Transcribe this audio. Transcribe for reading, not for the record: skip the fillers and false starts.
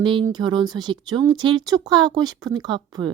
연예인 결혼 소식 중 제일 축하하고 싶은 커플.